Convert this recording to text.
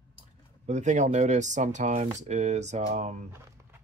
But the thing I'll notice sometimes is